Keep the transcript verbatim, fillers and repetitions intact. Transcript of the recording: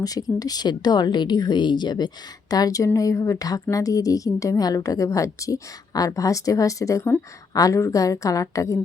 কিন্তু সেদ্ধ অলরেডি হয়েই যাবে। তার জন্য এইভাবে ঢাকনা দিয়ে দিয়ে কিন্তু আমি আলুটাকে ভাজছি। আর ভাজতে ভাজতে দেখুন আলুর গায়ের কালারটা কিন্তু।